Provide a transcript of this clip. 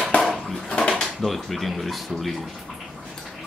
Dog is breathing very slowly.